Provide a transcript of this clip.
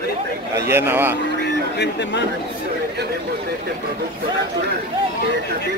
Está llena, va.